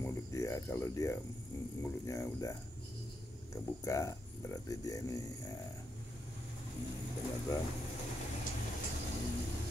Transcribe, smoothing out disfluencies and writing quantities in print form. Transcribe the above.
Mulut dia, kalau dia mulutnya udah kebuka, berarti dia ini ternyata.